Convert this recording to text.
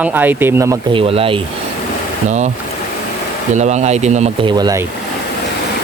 Item na magkahiwalay, no? Dalawang item na magkahiwalay.